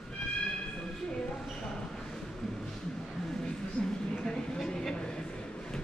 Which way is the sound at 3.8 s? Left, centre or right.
Left.